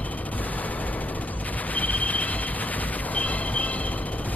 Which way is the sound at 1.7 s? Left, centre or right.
Left.